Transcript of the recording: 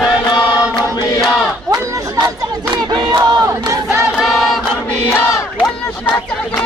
مرمية واللجنة التأديبية، المسألة مرمية واللجنة.